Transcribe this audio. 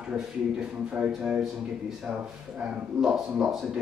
A few different photos and give yourself lots and lots of